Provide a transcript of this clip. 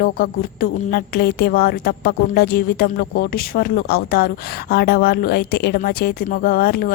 ఒక గుర్తు ఉన్నట్లయితే వారు తప్పకుండా జీవితంలో కోటీశ్వరులు అవుతారు. ఆడవాళ్ళు అయితే ఎడమ చేతి, మగవాళ్ళు.